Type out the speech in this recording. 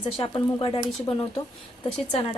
जशी आपण मुगा डाळीची बनवतो तशीच चणा.